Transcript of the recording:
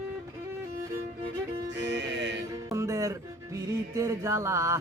পীড়িতের জ্বালা।